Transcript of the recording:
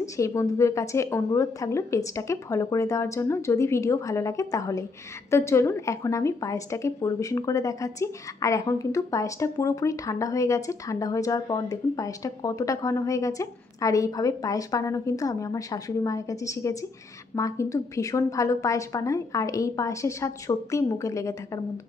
সেই বন্ধুদের কাছে অনুরোধ থাকলো পেজটাকে ফলো করে দেওয়ার জন্য, যদি ভিডিও ভালো লাগে তাহলে। তো চলুন এখন আমি পায়েসটাকে পরিবেশন করে দেখাচ্ছি। আর এখন কিন্তু পায়েসটা পুরোপুরি ঠান্ডা হয়ে গেছে। ঠান্ডা হয়ে যাওয়ার পর দেখুন পায়েসটা কতটা ঘন হয়ে গেছে। আর এইভাবে পায়েস বানানো কিন্তু আমি আমার শাশুড়ি মায়ের কাছে শিখেছি। মা কিন্তু ভীষণ ভালো পায়েস বানায়, আর এই পায়েসের স্বাদ সত্যিই মুখে লেগে থাকার মতো।